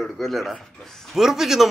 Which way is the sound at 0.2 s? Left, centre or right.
Centre.